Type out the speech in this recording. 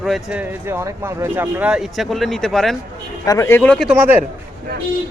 রয়েছে, এই যে অনেক মাল রয়েছে, আপনারা ইচ্ছা করলে নিতে পারেন। তারপর এগুলো কি তোমাদের?